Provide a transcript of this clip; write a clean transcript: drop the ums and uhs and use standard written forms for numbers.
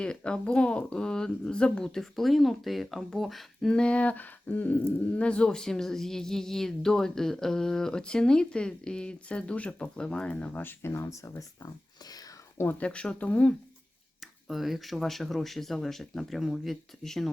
Або забути вплинути, або не зовсім її оцінити, і це дуже повпливає на ваш фінансовий стан. От, якщо ваші гроші залежать напряму від жінок.